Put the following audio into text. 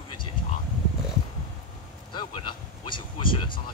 院检查。待会呢，我请护士送他。